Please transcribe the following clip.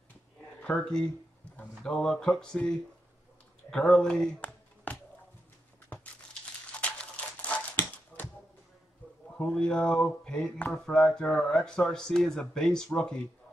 Kirky, Amendola, Cooksey, Gurley, Julio, Peyton Refractor. Our XRC is a base rookie.